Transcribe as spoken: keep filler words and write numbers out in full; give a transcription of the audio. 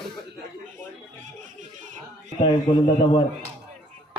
गोलंदाजावर.